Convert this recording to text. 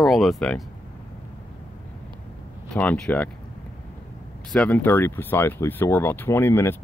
All those things. Time check. 7:30 precisely, so we're about 20 minutes.